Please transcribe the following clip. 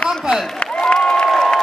Rampel.